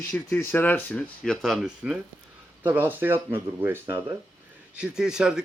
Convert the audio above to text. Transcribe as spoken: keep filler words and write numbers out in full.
Şilteyi serersiniz yatağın üstüne. Tabi hasta yatmıyordur bu esnada. Şilteyi serdik.